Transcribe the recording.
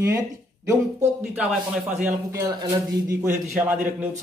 Deu um pouco de trabalho para nós fazer ela, porque ela é de coisa de geladeira, que eu disse.